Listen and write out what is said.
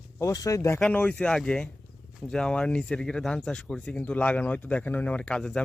অবশ্যই দেখানো হয়েছে আগে যে আমার নিচের গেটে ধান চাষ করছি, কিন্তু লাগানো হয়তো দেখানো হয়নি আমার কাজের।